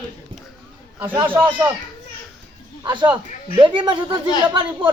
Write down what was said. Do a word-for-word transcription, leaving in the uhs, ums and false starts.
আসো আসো আসো আসো, বেটি মাসে তো জিভে পানি।